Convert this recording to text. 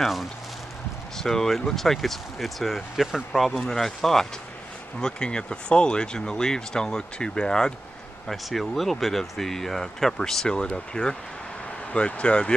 So it looks like it's a different problem than I thought. I'm looking at the foliage and the leaves don't look too bad. I see a little bit of the pepper psyllid up here, but the